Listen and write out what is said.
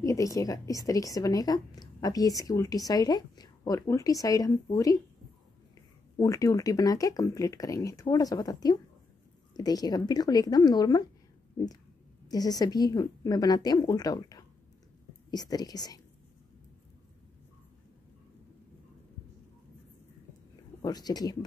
ये देखिएगा इस तरीके से बनेगा। अब ये इसकी उल्टी साइड है और उल्टी साइड हम पूरी उल्टी उल्टी बना के कंप्लीट करेंगे। थोड़ा सा बताती हूँ, ये देखिएगा बिल्कुल एकदम नॉर्मल जैसे सभी में बनाते हैं हम, उल्टा उल्टा इस तरीके से। और चलिए।